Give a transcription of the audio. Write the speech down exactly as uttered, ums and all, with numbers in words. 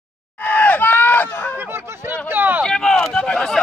Dawaj! Wybór do środka! Kiemo, dawaj do środka!